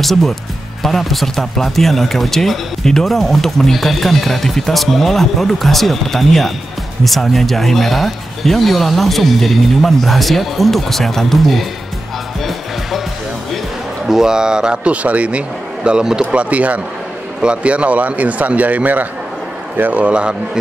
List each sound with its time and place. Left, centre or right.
0.0 s speech: centre
14.0 s speech: centre